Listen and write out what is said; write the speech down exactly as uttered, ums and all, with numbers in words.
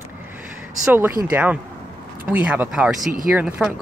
So looking down, we have a power seat here in the front.